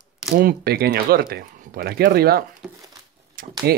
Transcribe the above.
Un pequeño corte por aquí arriba y